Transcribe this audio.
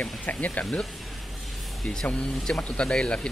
Bán chạy nhất cả nước. Thì trong trước mắt chúng ta đây là phiên.